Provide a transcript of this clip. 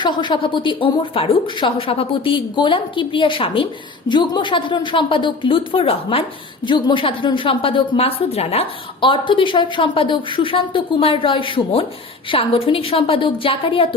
সহসভাপতি ওমর ফারুক, সহসভাপতি গোলাম কিবরিয়া শামীম, যুগ্ম সাধারণ সম্পাদক লুৎফর রহমান, যুগ্ম সাধারণ সম্পাদক মাসুদ রানা, অর্থ বিষয়ক সম্পাদক সুশান্ত কুমার রয় সুমন, সাংগঠনিক সম্পাদক জাকারিয়া।